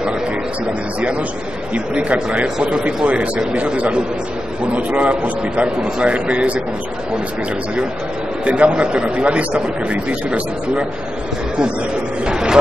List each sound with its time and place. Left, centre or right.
1.7 s a man's voice: right
8.5 s a man's voice: right
12.3 s a man's voice: centre